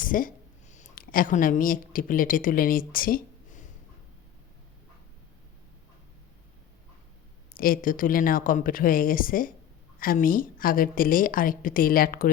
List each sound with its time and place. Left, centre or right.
0.0 s a woman's voice: left
7.5 s a woman's voice: left